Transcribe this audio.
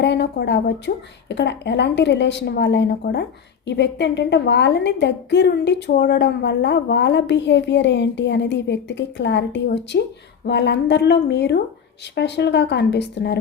ఎవరైనా కూడా అవ్వచ్చు, ఇక్కడ ఎలాంటి రిలేషన్ వాళ్ళైనా కూడా ఈ వ్యక్తి ఏంటంటే వాళ్ళని దగ్గరుండి చూడడం వల్ల వాళ్ళ బిహేవియర్ ఏంటి అనేది ఈ వ్యక్తికి క్లారిటీ వచ్చి వాళ్ళందరిలో మీరు స్పెషల్గా కనిపిస్తున్నారు.